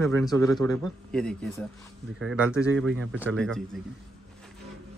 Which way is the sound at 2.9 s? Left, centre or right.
Right.